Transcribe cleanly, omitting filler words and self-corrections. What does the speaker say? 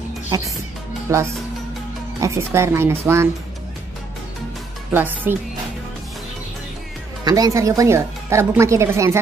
X plus x square minus 1 plus c। हाम्रो answer यो पनि हो, तर बुकमा के दिएको छ एन्सर?